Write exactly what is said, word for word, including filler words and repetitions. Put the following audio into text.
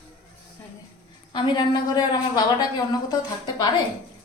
আমি রান্নাঘরে আর আমার বাবাটা কি অন্য কোথাও থাকতে পারে?